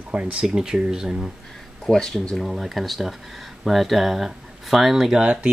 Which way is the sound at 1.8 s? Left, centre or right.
Centre.